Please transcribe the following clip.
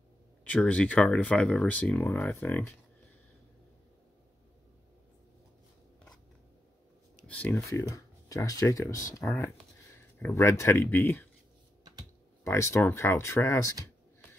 Jersey card if I've ever seen one, I think. I've seen a few. Josh Jacobs. All right. Got a red Teddy B. By Storm Kyle Trask.